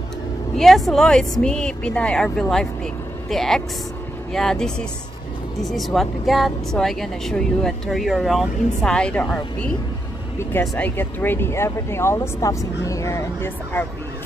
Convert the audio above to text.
Yes, hello, it's me, Pinay RV Life TX. Yeah, this is what we got. So I'm gonna show you and tour you around inside the RV because I get ready everything, all the stuffs in here in this RV.